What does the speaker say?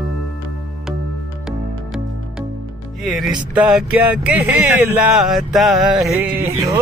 ये रिश्ता क्या कहलाता है।